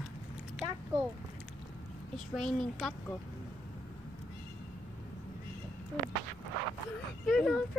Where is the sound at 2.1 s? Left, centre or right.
Centre.